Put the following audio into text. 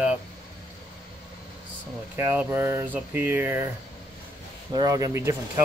Up. Some of the calipers up here. They're all going to be different colors.